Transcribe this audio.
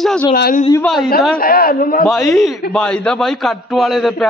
सुना ली थी भाई दा, भाई दा, भाई खाटू वाले दे।